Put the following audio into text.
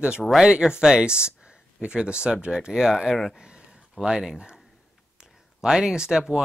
This right at your face if you're the subject. Yeah, I don't know. Lighting. Lighting is step one.